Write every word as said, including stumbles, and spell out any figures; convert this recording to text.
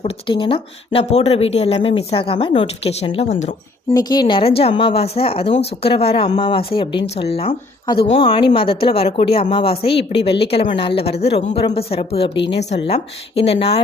கொடுத்துட்டிங்கன்னா நான் போடுற வீடியோ எல்லாமே மிஸ் ஆகாமல் நோட்டிஃபிகேஷனில் வந்துடும். இன்றைக்கி நிறைஞ்ச அமாவாசை, அதுவும் சுக்கிரவார அமாவாசை அப்படின்னு சொல்லலாம். அதுவும் ஆனி மாதத்தில் வரக்கூடிய அமாவாசை இப்படி வெள்ளிக்கிழமை நாளில் வர்றது ரொம்ப ரொம்ப சிறப்பு அப்படின்னே சொல்லலாம். இந்த நாள்.